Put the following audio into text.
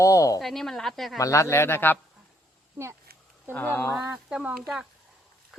แต่นี่มันรัดเลยค่ะ มันรัดแล้วนะครับ เนี่ยจะเรื่องมากจะมองจาก